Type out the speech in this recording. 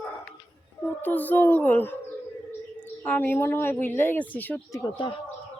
কত জঙ্গল, আমি মনে হয় ভুললেই গেছি সত্যি কথা।